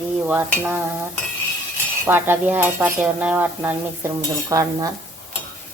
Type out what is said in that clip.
वाटणार. पाटा बी आहे, पाट्यावर नाही वाटणार, मिक्सरमधून काढणार.